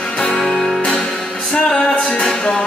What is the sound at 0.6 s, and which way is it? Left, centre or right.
Music, centre.